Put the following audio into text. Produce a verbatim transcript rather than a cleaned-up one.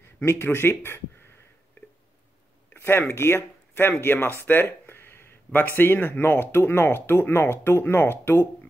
Mikrochip, fem G, fem G-master, vaccin, NATO, NATO, NATO, NATO.